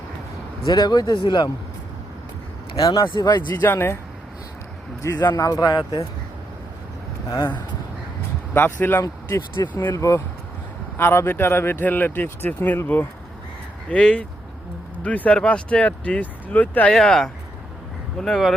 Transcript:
যেটা কইতেছিলাম, এখন আছি ভাই জিজানে, জিজান আলরায়াতে। হ্যাঁ, ভাবছিলাম টিপস টিপস মিলবো, আরবি টারবি ঠেললে টিপস টিপস মিলবো। এই 2, 4, 5 টাকার টিপস লইতে আয়া মনে করেন।